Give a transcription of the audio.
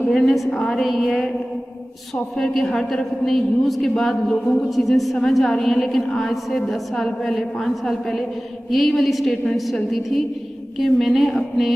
Awareness आ रही है, software के हर तरफ इतने यूज़ के बाद लोगों को चीज़ें समझ आ रही हैं। लेकिन आज से 10 साल पहले, 5 साल पहले यही वाली स्टेटमेंट्स चलती थी कि मैंने अपने।